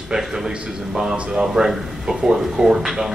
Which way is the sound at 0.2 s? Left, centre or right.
Centre.